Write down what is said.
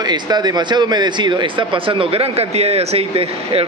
Está demasiado humedecido, está pasando gran cantidad de aceite. El